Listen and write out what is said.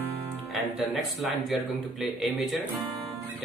And the next line we are going to play A major.